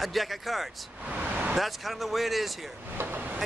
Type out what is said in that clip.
A deck of cards. That's kind of the way it is here.